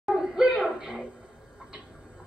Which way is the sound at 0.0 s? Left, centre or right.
Centre.